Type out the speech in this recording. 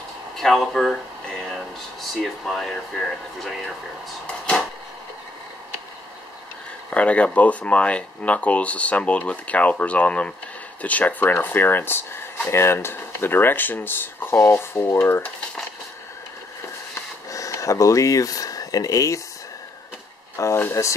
Caliper and see if there's any interference. Alright, I got both of my knuckles assembled with the calipers on them to check for interference, and the directions call for, I believe, an eighth, a